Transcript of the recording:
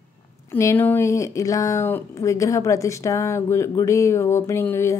నేను ఇలా విగ్రహ ప్రతిష్ట, గుడి ఓపెనింగ్.